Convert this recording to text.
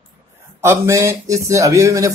अब मैं इस अभी अभी मैंने।